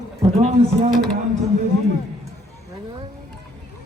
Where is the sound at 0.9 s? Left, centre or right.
Centre.